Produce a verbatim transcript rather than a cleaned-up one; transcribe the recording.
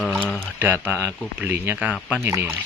Data aku belinya kapan ini ya?